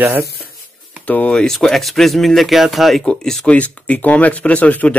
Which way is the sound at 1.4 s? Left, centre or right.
Centre.